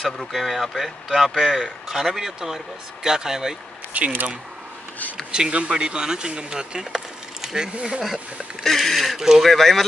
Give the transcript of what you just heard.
सब रुके हुए हैं यहाँ पे, तो यहाँ पे खाना भी नहीं होता हमारे पास, क्या खाएं भाई? चिंगम, चिंगम पड़ी तो है ना, चिंगम खाते हैं। हो गए भाई,